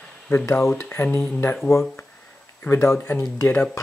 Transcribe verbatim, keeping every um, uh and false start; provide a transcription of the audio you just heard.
without any network, without any data.